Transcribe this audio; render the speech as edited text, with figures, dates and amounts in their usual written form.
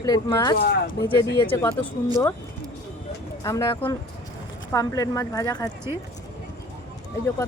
Plate মাছ ভেজে দিয়েছে, কত সুন্দর। আমরা এখন পামফ্লেট মাছ ভাজা খাচ্ছি। এই যে কত।